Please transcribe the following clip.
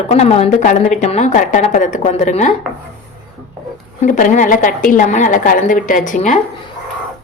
இருக்கும். நம்ம வந்து கலந்து விட்டோம்னா கரெக்டான பதத்துக்கு வந்துருங்க. இங்கே பாருங்கள், நல்லா கட்டி இல்லாமல் நல்லா கலந்து விட்டாச்சுங்க.